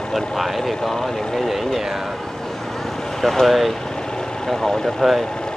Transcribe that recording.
Bên phải thì có những cái dãy nhà cho thuê, căn hộ cho thuê.